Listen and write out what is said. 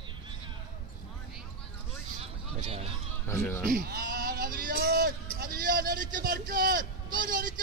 Adrián, Adrián, hay que marcar. ¡Hay que